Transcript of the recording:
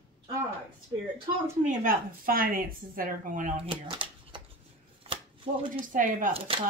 All right, Spirit, talk to me about the finances that are going on here. What would you say about the